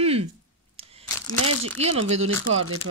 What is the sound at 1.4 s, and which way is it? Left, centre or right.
Speech, right.